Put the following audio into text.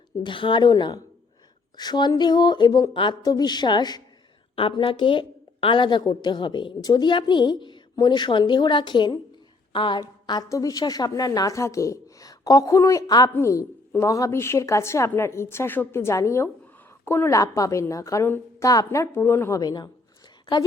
ধারণা, সন্দেহ এবং আত্মবিশ্বাস আপনাকে আলাদা করতে হবে। যদি আপনি মনে সন্দেহ রাখেন আর আত্মবিশ্বাস আপনার না থাকে, কখনোই আপনি মহাবিশ্বের কাছে আপনার ইচ্ছা শক্তি জানিয়েও কোনো লাভ পাবেন না, কারণ তা আপনার পূরণ হবে না। কাজে।